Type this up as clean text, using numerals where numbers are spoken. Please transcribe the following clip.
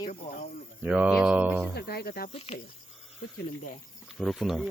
있고. 야. 시설 다 이거 다 붙여요. 붙이는데. 그렇구나.